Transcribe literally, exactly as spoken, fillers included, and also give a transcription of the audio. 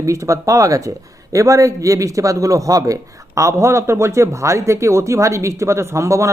বৃষ্টিপাত পাওয়া গেছে। এবারে যে বৃষ্টিপাতগুলো হবে, আবহাওয়া দপ্তর বলছে ভারী থেকে অতি ভারী বৃষ্টিপাতের সম্ভাবনা।